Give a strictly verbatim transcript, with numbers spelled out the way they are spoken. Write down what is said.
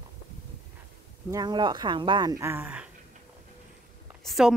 ย่างเลาะข้างบ้านอ่า ส้ม